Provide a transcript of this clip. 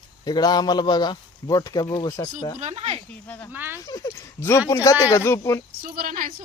इकडं आम्हाला बघा, बोटक्या बघू शकता. सुगरण आहे. झोपून खाते का झोपून? सुगरण आहे.